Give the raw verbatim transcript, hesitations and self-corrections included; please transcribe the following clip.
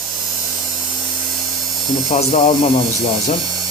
Bunu fazla almamamız lazım.